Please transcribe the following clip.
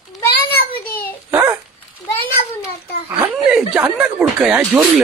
ಅಣ್ಣ ಅಣ್ಣಗೆ ಬುಡ್ಕ ಯಾ ಜೋರು.